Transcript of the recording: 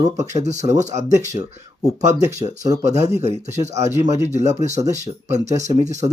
पक्षातील सर्वच अध्यक्ष, उपाध्यक्ष, सर्व पदाधिकारी तसेच आजी माजी जिल्हा परिषद सदस्य, पंचायत समिती सदस्य.